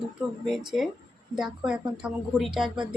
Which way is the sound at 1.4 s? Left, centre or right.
Centre.